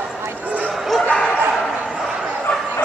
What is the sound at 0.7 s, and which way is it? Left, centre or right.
Bow-wow, centre.